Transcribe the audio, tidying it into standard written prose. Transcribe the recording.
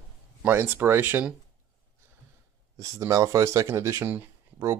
My inspiration. This is the Malifaux 2nd edition rule.